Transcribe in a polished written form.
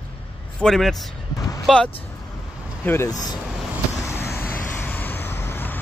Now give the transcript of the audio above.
40 minutes, but here it is.